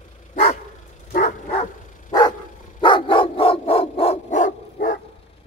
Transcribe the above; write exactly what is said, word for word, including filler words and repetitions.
(no speech)